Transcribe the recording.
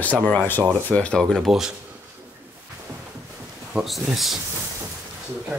Samurai sword at first, I was going to buzz. What's this?